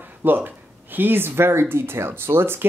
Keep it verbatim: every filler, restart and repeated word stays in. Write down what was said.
Look, he's very detailed, so let's get